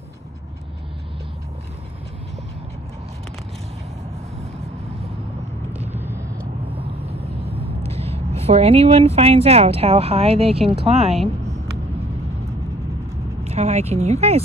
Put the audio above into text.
Before anyone finds out how high they can climb, how high can you guys